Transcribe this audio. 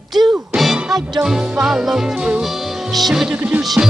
Do, I don't follow through. Sugar-doo-doo, sugar.